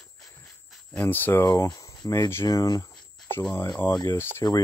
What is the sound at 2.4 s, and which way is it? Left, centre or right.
Speech, left.